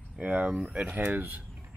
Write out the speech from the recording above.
It has